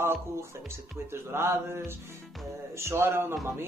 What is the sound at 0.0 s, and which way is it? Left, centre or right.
Music, right.